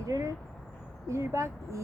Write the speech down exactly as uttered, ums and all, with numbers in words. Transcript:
일 박 이.